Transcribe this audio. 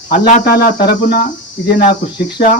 అల్లాతాలా తరపున ఇది నాకు శిక్ష.